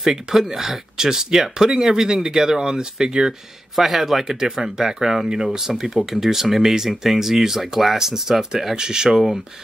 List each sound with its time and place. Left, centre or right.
0.4 s speech: centre
3.7 s speech: centre